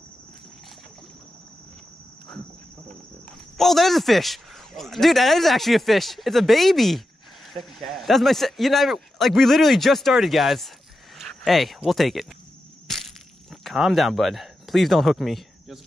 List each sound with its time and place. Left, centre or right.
3.5 s speech: centre
13.5 s speech: centre